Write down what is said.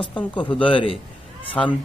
ସମସ୍ତଙ୍କ ହୃଦୟରେ ଶାନ୍ତି।